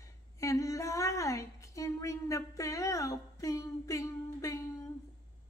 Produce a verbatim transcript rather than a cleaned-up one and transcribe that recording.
And like and ring the bell. Bing, bing, bing.